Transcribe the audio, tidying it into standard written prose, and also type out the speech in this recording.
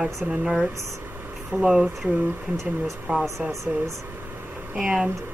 And inerts flow through continuous processes, and